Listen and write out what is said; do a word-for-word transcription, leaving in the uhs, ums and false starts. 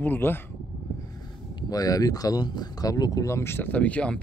Burada bayağı bir kalın kablo kullanmışlar. Tabii ki amper.